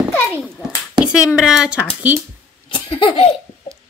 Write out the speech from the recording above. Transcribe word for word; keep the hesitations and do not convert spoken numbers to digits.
Carino. Mi sembra Chucky.